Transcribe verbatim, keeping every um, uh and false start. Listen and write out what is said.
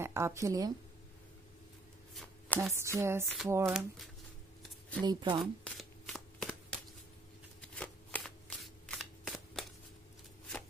आपके लिए। Messages for Libra.